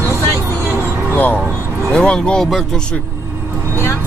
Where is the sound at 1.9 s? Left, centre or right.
Centre.